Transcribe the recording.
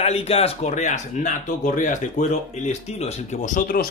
Metálicas, correas NATO, correas de cuero, el estilo es el que vosotros